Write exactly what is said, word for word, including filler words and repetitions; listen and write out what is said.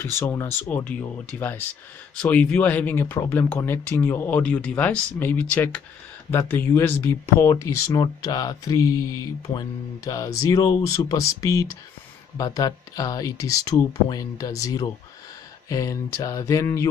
PreSonus audio device. So if you are having a problem connecting your audio device, maybe check that the U S B port is not uh, three point zero super speed, but that uh, it is two point zero. And uh, then you